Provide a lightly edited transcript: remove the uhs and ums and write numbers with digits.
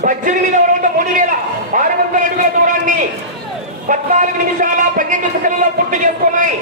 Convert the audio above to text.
18వ round 3600 అడుగుల దూరాన్ని 14 నిమిషాల 12 సెకండ్లలో పూర్తి చేసుకున్నాయి.